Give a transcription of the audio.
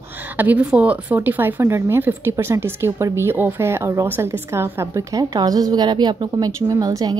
अभी भी 4500 में है, 50% इसके ऊपर भी ऑफ है और रॉ सिल्क इसका फैब्रिक है। ट्राउजर्स वगैरह भी आप लोग को मैचिंग में मिल जाएंगे।